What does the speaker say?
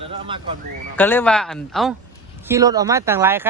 ก็เลยว่า เอ้า ขี่รถออกมาตั้งหลายคั